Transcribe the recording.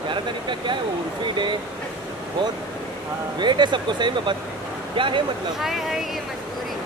11 तारीख का क्या है वो उर्फी डे, बहुत वेट है सबको सही में, बात क्या है मतलब? हाय हाय ये मजबूरी।